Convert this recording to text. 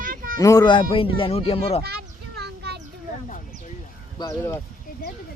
100 ரூபா பாயிண்ட் இல்லையா? 150 ரூபா.